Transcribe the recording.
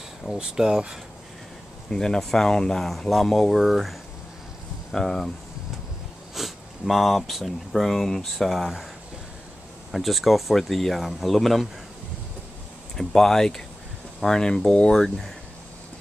Old stuff. And then I found lawnmower, mops and brooms. I just go for the aluminum, a bike, ironing board.